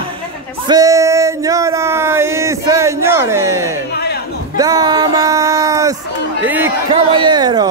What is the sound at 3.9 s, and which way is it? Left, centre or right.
Music, left.